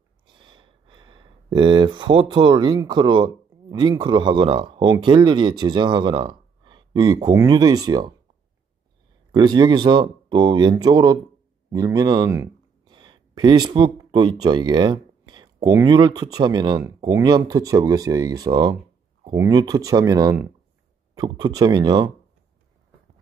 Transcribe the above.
Photo link로 하거나 혹은 갤러리에 저장하거나 여기 공유도 있어요. 그래서 여기서 또 왼쪽으로 밀면은 페이스북도 있죠. 이게 공유를 터치하면은, 공유 한번 터치해 보겠어요. 여기서 공유 터치하면은 툭 터치하면요.